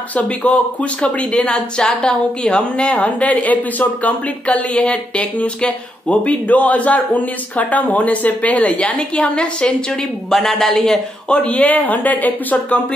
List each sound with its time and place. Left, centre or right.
0.1 s speech: left
1.0 s speech: centre
10.3 s speech: centre
11.2 s speech: left